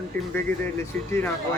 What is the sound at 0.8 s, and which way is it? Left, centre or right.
Speech, centre.